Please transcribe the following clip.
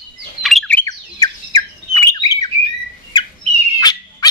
(no speech)